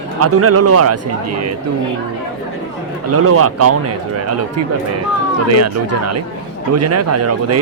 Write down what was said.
အာသူနဲ့လှုပ်လှုပ်ရတာအဆင်ပြေတယ်သူအလုပ်လုပ်ရကောင်းတယ်ဆိုတော့အဲ့လို feedback ပဲကိုသိန်းကလိုချင်တာလေ။လိုချင်တဲ့အခါကျတော့ကိုသိ